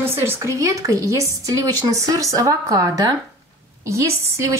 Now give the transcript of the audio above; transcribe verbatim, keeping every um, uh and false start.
Сыр с креветкой, есть сливочный сыр с авокадо, есть сливочный.